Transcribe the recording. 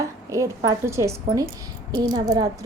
ఏర్పాటు చేసుకొని ఈ నవరాత్రులు.